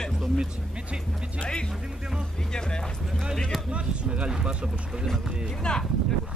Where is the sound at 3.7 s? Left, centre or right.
Right.